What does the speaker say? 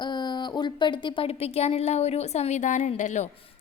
ഉൾപ്പെടുത്തി പഠിപ്പിക്കാനുള്ള ഒരു സംവിധാനം ഉണ്ടല്ലോ.